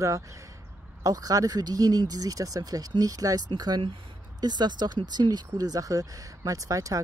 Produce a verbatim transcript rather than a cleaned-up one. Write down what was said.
Auch gerade für diejenigen, die sich das dann vielleicht nicht leisten können, ist das doch eine ziemlich coole Sache, mal zwei Tage.